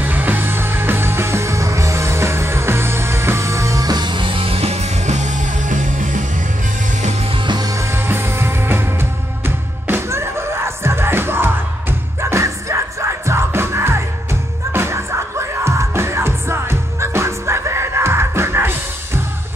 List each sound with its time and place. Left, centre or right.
0.0 s music: right
3.8 s music: right
7.4 s music: right
7.7 s music: right
9.8 s music: right